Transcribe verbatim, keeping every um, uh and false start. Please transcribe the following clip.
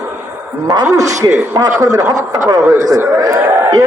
মানুষকে পাথর মেরে হত্যা করা হয়েছে।